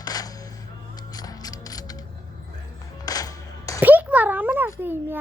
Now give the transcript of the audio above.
Pik var amına koyayım ya.